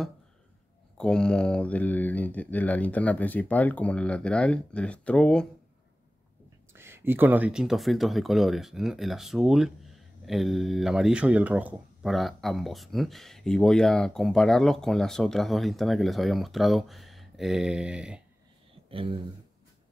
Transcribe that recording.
Como de la linterna principal, como la lateral, del estrobo, y con los distintos filtros de colores, el azul, el amarillo y el rojo para ambos. Y voy a compararlos con las otras dos linternas que les había mostrado en